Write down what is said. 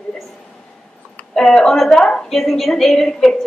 Ona da gezingenin eğrilik vektörü.